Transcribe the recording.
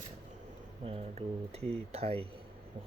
มาดูที่ไทย